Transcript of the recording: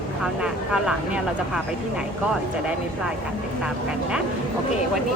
คราวหน้าคราวหลังเนี่ยเราจะพาไปที่ไหนก็จะได้ไม่พลาดการติดตามกันนะ โอเค วันนี้